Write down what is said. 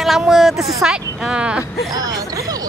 Lama tersesat.